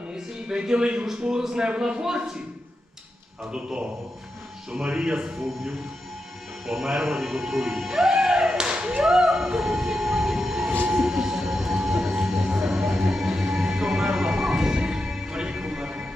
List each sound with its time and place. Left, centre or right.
0.1 s speech: centre
3.5 s a man's voice: right
6.7 s speech: centre; by 9.0 s right
9.0 s whale vocalization: centre
11.0 s music: centre